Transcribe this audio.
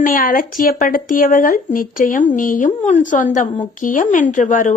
உன்னை அலட்சியப்படுத்தியவர்கள் நிச்சயம் நீயும் உன் சொந்தம் முக்கியம் என்று வருவார்கள்.